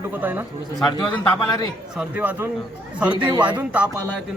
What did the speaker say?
दुखत आहे ना? सर्दी वाजून ताप आला रे. सर्दी वाजून ताप आलाय.